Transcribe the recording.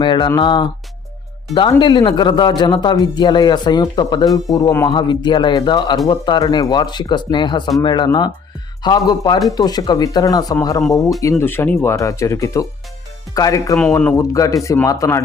ಸಮ್ಮೇಳನ. ದಾಂಡೇಲಿ ನಗರದ ಜನತಾ ವಿದ್ಯಾಲಯ ಸಂಯುಕ್ತ ಪದವಿ ಪೂರ್ವ ಮಹಾವಿದ್ಯಾಲಯದ 66ನೇ ವಾರ್ಷಿಕ ಸ್ನೇಹ ಸಮ್ಮೇಳನ ಹಾಗೂ ಪಾರಿತೋಷಕ ವಿತರಣಾ ಸಮಾರಂಭವು ಇಂದು ಶನಿವಾರ ಜರುಗಿತು. ಕಾರ್ಯಕ್ರಮವನ್ನು ಉದ್ಘಾಟಿಸಿ ಮಾತನಾಡಿದ.